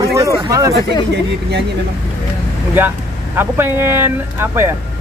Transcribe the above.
Males. Ingin jadi penyanyi memang? Enggak. Aku pengen apa ya?